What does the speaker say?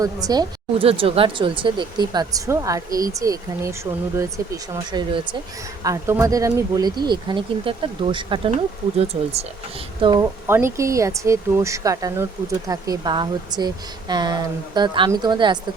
হচ্ছে পুজোর জোগাড় চলছে, দেখতেই পাচ্ছ। আর এই যে এখানে সোনু রয়েছে, পিসামশাই রয়েছে। আর তোমাদের আমি বলে দিই, এখানে কিন্তু একটা দোষ কাটানোর পুজো চলছে। তো অনেকেই আছে দোষ কাটানোর পুজো থাকে বা হচ্ছে, তা আমি তোমাদের আস্তে।